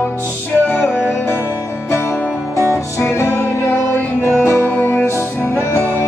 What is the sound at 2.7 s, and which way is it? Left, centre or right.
Music, left.